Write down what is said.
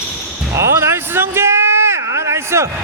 아, nice 성재! 아, nice!